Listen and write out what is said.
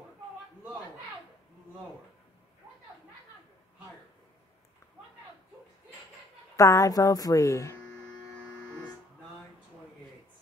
Lower. Lower. Higher. 503. It was 928.